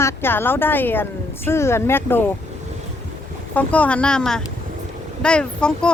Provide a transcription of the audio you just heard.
มักจ้ะเราได้อันซื้ออันแมคโด ฟองโก้หันหน้ามา ได้ฟองโก้